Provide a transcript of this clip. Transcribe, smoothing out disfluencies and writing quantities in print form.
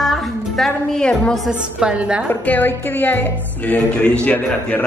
Dar mi hermosa espalda. Porque hoy, ¿qué día es? Que hoy es Día de la Tierra.